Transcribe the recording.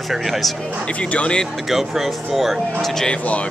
Fairview High School. If you donate a GoPro 4 to JVlog,